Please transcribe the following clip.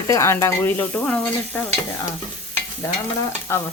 ആണ്ടാങ്കുഴിയിലോട്ട് പോണ പോലെ ഇട്ട അവസ്ഥ. ഇതാണ് നമ്മുടെ അവസ്ഥ.